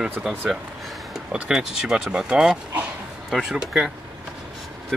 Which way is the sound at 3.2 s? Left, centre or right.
Centre.